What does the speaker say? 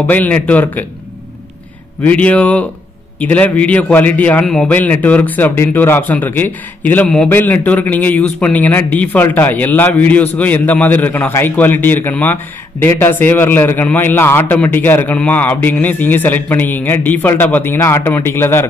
Mobile network video, இதில் video quality on mobile networks அப்படின்ட்டு ஒரு ஆப்ஷன் இருக்குது. இதில் மொபைல் நெட்வொர்க் நீங்கள் யூஸ் பண்ணீங்கன்னா டிஃபால்ட்டாக எல்லா வீடியோஸுக்கும் எந்த மாதிரி இருக்கணும், ஹை குவாலிட்டி இருக்கணுமா, டேட்டா சேவரில் இருக்கணுமா, இல்லை ஆட்டோமேட்டிக்காக இருக்கணுமா அப்படின்னு நீங்கள் செலக்ட் பண்ணிக்கிங்க. டிஃபால்ட்டாக பார்த்தீங்கன்னா ஆட்டோமேட்டிக்கில் தான் இருக்கும்.